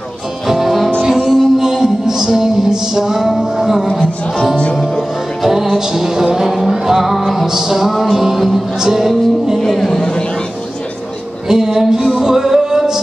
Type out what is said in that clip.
Happiness ain't something that you learn on a sunny day. And your words.